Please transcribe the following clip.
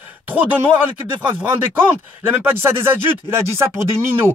Trop de noirs en équipe de France, vous vous rendez compte? Il a même pas dit ça à des adultes, il a dit ça pour des minots.